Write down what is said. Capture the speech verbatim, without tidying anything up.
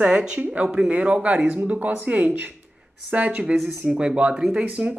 sete é o primeiro algarismo do quociente. sete vezes cinco é igual a trinta e cinco.